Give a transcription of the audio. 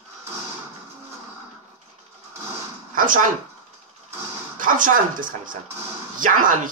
Komm schon! Komm schon! Das kann nicht sein. Ja, Mann, ich